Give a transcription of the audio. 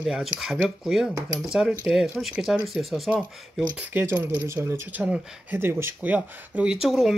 아주 가볍고요. 그 다음에 자를 때 손쉽게 자를 수 있어서 요 두 개 정도를 저는 추천을 해드리고 싶고요. 그리고 이쪽으로 오면